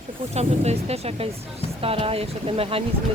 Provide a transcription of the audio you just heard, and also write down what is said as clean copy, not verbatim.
Przypuszczam, że to jest też jakaś stara, jeszcze te mechanizmy.